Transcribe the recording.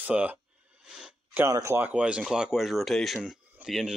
Counterclockwise and clockwise rotation, the engine.